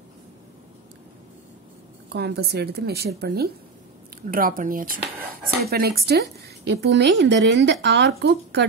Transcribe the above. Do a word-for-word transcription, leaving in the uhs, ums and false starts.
Compass எடுத்து measure பண்ணி draw பண்ணியாச்சு. ஸோ இப்போ நெக்ஸ்ட் எப்பவுமே இந்த ரெண்டு ஆர்க்கும் கட்.